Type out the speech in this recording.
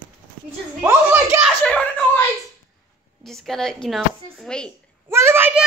You just Oh my gosh, I heard a noise! Just gotta, you know, wait. What do I do?